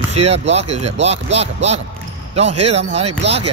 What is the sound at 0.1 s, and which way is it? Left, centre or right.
Speech, centre.